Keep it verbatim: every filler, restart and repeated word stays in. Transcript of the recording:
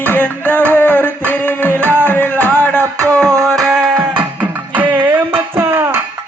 எந்த ஒரு திருவிழாவில் ஆட போற? ஏ மச்சான்.